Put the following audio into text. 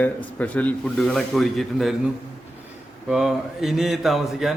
Special ഫുഡുകളൊക്കെ ഒരുക്കിയിട്ടുണ്ടായിരുന്നു. അപ്പോൾ ഇനി താമസിക്കാൻ.